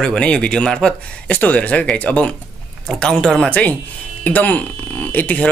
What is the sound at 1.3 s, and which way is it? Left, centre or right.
Speech, centre.